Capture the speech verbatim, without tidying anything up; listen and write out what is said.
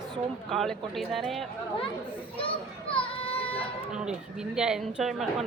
ಸೋಂಪು ಕಾಳು ಕೊಟ್ಟಿದ್ದಾರೆ ನೋಡಿ. ವಿಂದ್ಯಾ ಎಂಜಾಯ್ ಮಾಡ್ಕೊಂಡು.